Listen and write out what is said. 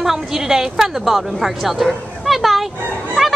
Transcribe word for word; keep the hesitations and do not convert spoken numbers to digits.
Home with you today from the Baldwin Park Shelter. Bye-bye. Bye-bye.